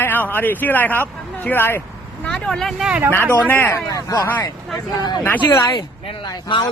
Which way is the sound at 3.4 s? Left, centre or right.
Left.